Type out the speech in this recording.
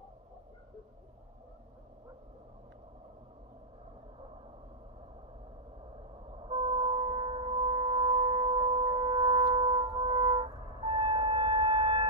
(no speech)